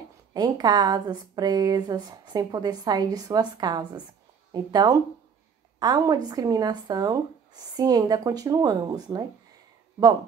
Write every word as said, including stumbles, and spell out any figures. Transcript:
Em casas, presas, sem poder sair de suas casas. Então, há uma discriminação, sim, ainda continuamos, né? Bom,